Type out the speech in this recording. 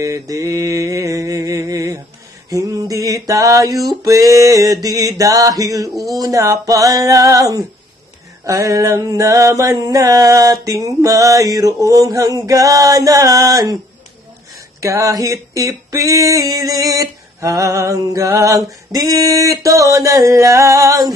Hindi tayo pwede dahil una pa lang, alam naman nating mayroong hangganan. Kahit ipilit, hanggang dito na lang.